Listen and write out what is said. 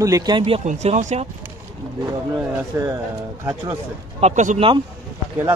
लेके आए भैया, कौन से गांव से आप? अपने यहाँ से खाचरोद से। आपका शुभ नाम? केला।